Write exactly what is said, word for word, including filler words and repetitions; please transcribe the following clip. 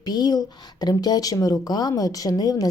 Піл тремтячими руками чинив на.